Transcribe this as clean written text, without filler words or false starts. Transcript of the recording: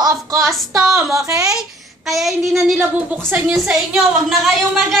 of Custom, okay? Kaya hindi na nila bubuksan yun sa inyo. Huwag na kayong mag